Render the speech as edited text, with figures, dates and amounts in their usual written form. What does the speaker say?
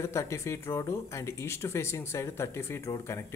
30 feet road and east facing side 30 feet road connect.